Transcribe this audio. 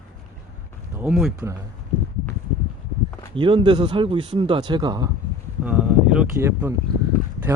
너무 이쁘네. 이런 데서 살고 있습니다, 제가. 이렇게 예쁜.